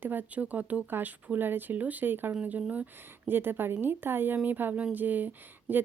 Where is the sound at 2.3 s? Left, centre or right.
Right.